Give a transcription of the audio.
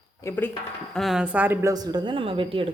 எப்படி சாரி ப்ளவுஸ்லேருந்து நம்ம வெட்டி எடுக்க.